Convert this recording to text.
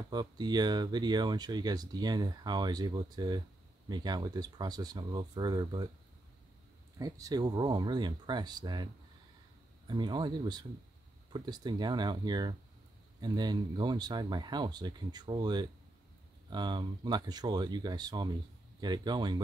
Wrap up the video and show you guys at the end how I was able to make out with this process a little further. But I have to say, overall, I'm really impressed that, I mean, all I did was put this thing down out here and then go inside my house and control it. Well, not control it, you guys saw me get it going, but